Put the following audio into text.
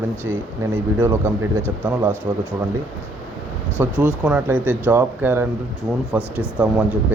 గురించి నేను ఈ వీడియోలో కంప్లీట్గా చెప్తాను, లాస్ట్ వరకు చూడండి. సో చూసుకున్నట్లయితే job calendar June 1 ఇస్తాము అని చెప్పి.